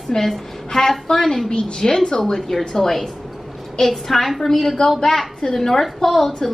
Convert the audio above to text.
Christmas. Have fun and be gentle with your toys. It's time for me to go back to the North Pole to